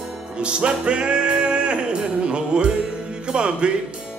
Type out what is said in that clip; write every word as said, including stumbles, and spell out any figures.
from slipping away. Come on, Pete.